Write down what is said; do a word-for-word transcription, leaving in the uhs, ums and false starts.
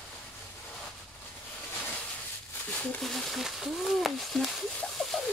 Ito talaga guys. Nakita ko.